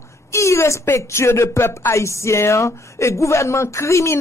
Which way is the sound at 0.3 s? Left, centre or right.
Left.